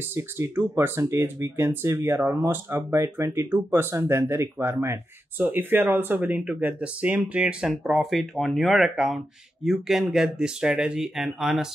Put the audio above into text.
62%. We can say we are almost up by 22% than the requirement. So if you are also willing to get the same trades and profit on your account, you can get this strategy and earn a